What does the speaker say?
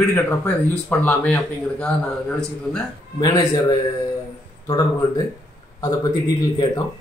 வீடு கட்டுறப்ப இதை யூஸ் பண்ணலாமே அப்படிங்கிறதுக்காக நான் நினச்சிக்கிட்டு இருந்தேன். மேனேஜர் தொடர்பு கொண்டு அதை பற்றி டீட்டெயில் கேட்டோம்.